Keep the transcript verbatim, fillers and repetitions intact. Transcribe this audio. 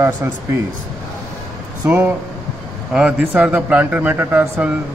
Space. So uh, these are the plantar metatarsal.